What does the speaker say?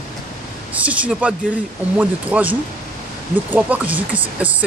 Si tu n'es pas guéri en moins de 3 jours, ne crois pas que Jésus-Christ est